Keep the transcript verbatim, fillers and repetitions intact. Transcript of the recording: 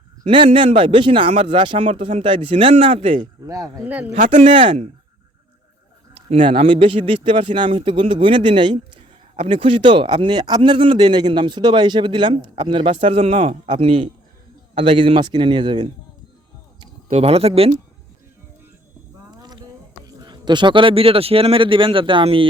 নেন নেন ভাই, বেশি না, আমার যা সামর্থ্য আছে আমি তাই দিছি। নেন না হাতে, না ভাই। হাতে নেন, নেন। আমি বেশি দিতে পারছি না, আমি হয়তো কিন্তু গুনে দিই নাই। আপনি খুশি তো? আপনি আপনার জন্য দিই নাই, কিন্তু আমি ছোটো ভাই হিসেবে দিলাম, আপনার বাচ্চার জন্য আপনি আধা কেজি মাছ কিনে নিয়ে যাবেন। তো ভালো থাকবেন। তো সকালে ভিডিওটা শেয়ার মেরে দিবেন যাতে আমি।